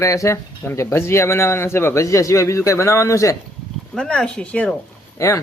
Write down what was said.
છે કેમ કે ભજીયા બનાવવાના છે, પણ ભજીયા સિવાય બીજું કઈ બનાવવાનું છે? બનાવશું શેરો. એમ.